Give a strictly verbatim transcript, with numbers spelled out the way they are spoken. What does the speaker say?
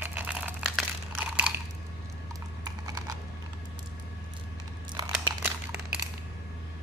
(no speech)